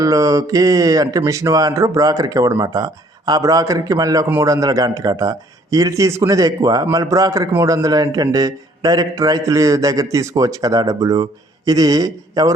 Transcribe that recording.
బ్రోకర్కి అంటే machine owner బ్రోకర్కి ఇవ్వడమాట. ఆ బ్రోకర్కి మళ్ళీ ఒక 300 గంటకట. వీళ్ళు తీసుకునేది ఎక్కువ, మళ్ళీ బ్రోకర్కి 300 ఏంటండి? డైరెక్ట్ రైతుల దగ్గర తీసుకోవచ్చు కదా డబ్బులు. ఇది ఎవరు.